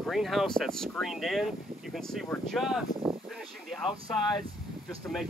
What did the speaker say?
Greenhouse that's screened in. You can see we're just finishing the outsides just to make